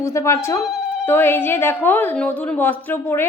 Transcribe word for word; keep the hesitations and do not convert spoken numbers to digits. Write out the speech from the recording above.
বুঝতে পারছো। তো এই যে দেখো নতুন বস্ত্র পরে।